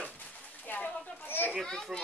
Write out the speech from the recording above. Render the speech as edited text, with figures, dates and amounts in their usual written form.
Yeah. I get it from.